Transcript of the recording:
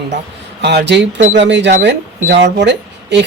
আর যেই প্রোগ্রামেই যাবেন, যাওয়ার পরে।